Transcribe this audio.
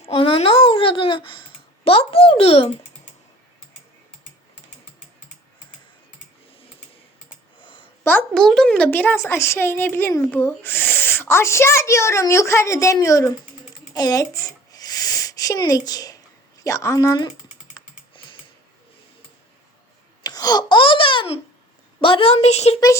Anana uğradığını. Bak buldum. Bak buldum da biraz aşağı inebilir mi bu? Aşağı diyorum, yukarı demiyorum. Evet. Şimdiki. Ya ananı. Oğlum! Babi 1545.